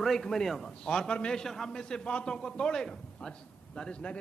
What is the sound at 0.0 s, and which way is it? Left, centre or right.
A man's voice, centre.